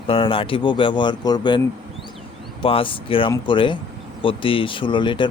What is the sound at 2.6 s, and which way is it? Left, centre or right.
Speech, left.